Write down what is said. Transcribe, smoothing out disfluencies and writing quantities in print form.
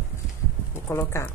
Vou colocar.